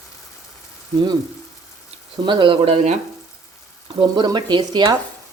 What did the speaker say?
சும்மா சொல்லக்கூடாதுங்க, ரொம்ப ரொம்ப டேஸ்டியாக.